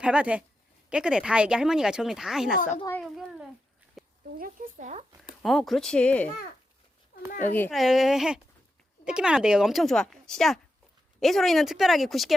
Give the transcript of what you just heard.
밟아도 돼. 깨끗해. 다 여기 할머니가 정리 다 해놨어. 나 여기 할래. 농약했어요? 어, 그렇지. 엄마. 여기 해. 뜯기만 하면 돼. 여기 엄청 좋아. 시작. 예솔이는 특별하게 90개.